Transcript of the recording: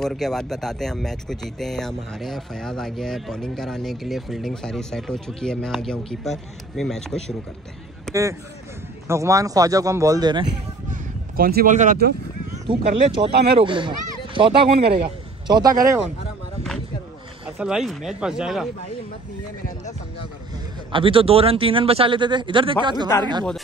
और के बाद बताते हैं हम मैच को जीते हैं या हम हारे हैं। फयाज आ गया है बॉलिंग कराने के लिए, फील्डिंग सारी सेट हो चुकी है, मैं आ गया हूँ कीपर। भी मैच को शुरू करते हैं। नुकमान ख्वाजा को हम बॉल दे रहे हैं। कौन सी बॉल कराते हो? तू कर ले, चौथा मैं रोक लूंगा। चौथा कौन करेगा? चौथा करेगा कौन? असल भाई मैच फंस जाएगा। भाई हिम्मत नहीं है मेरे अंदर, समझा करो। अभी तो 2 रन 3 रन बचा लेते थे। इधर देख के बात करो टारगेट बहुत है।